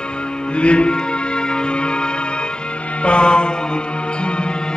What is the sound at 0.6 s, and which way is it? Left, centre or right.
Music, left.